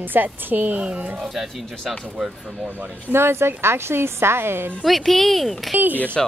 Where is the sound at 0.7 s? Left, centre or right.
Right.